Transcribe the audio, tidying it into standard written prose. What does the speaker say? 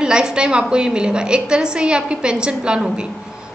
Life time आपको ये मिलेगा। एक तरह से ये आपकी पेंशन प्लान हो गई।